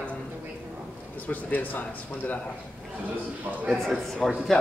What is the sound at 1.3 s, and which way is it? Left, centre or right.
Speech, left.